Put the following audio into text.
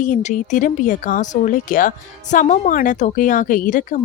இன்றி திரும்பிய காசோலைக்கு சமமான தொகையாக இருக்கும்.